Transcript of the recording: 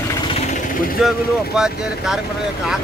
ఉద్యోగులు, ఉపాధ్యాయులు, కార్మికుల యొక్క.